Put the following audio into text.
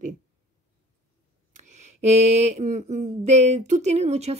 Tú tienes mucha